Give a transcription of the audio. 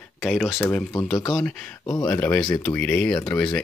Kairo7.com o a través de Twitter, a través de